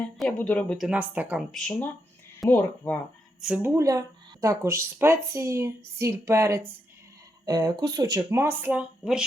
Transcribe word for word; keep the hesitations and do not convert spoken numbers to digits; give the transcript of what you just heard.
Я буду робити на стакан пшона, морква, цибуля, також спеції, сіль, перець, е, кусочок масла.